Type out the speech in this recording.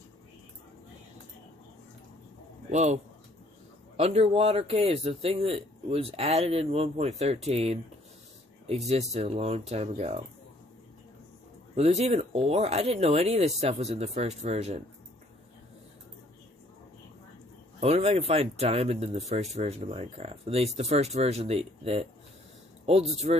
Whoa. Underwater caves, the thing that was added in 1.13 existed a long time ago. Well, there's even ore? I didn't know any of this stuff was in the first version. I wonder if I can find diamond in the first version of Minecraft. At least the first version, the oldest version.